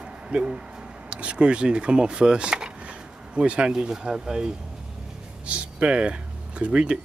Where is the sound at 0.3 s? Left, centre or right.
Centre.